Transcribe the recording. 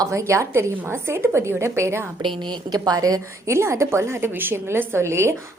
அவ யார் தெரியுமா, சேதுபதியோட பேரு அப்படின்னு. இங்க பாரு, இல்லாத பொல்லாத விஷயங்களை சொல்லி